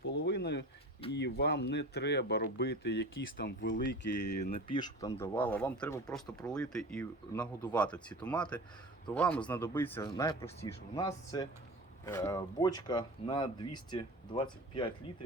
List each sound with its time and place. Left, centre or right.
0.1 s a sound: left
1.1 s speech: left
4.7 s speech: centre